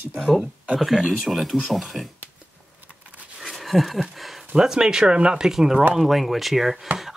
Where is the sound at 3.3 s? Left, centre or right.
Centre.